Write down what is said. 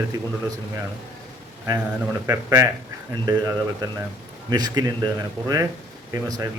നിരത്തിക്കൊണ്ടുള്ള സിനിമയാണ്. നമ്മുടെ പെപ്പെ ഉണ്ട്, അതേപോലെ തന്നെ മിഷ്കിനുണ്ട്, അങ്ങനെ കുറേ ഫേമസ് ആയിട്ടുള്ള.